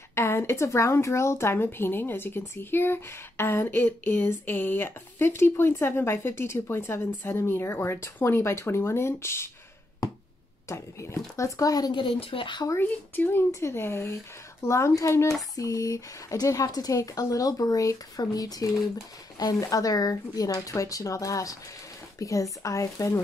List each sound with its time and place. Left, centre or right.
0.1 s a sound: left
0.7 s a woman's voice: left
10.7 s speech: left
12.8 s speech: left
13.5 s a woman's voice: left